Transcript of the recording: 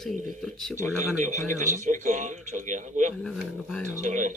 학생들 또 치고 올라가는 거 봐요. 조금 저기 하고요. 올라가는 거 봐요. 제가.